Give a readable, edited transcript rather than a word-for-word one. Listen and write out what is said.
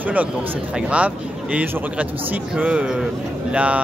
Donc c'est très grave et je regrette aussi que la